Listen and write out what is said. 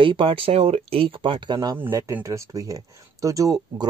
कई पार्ट्स हैं और एक पार्ट का नाम नेट इंटरेस्ट भी है। तो जो